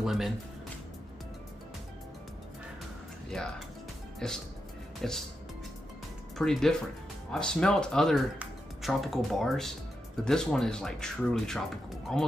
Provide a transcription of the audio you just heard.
Lemon. Yeah, it's pretty different. I've smelled other tropical bars, but this one is like truly tropical.